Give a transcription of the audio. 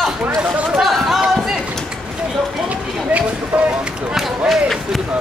こに出した。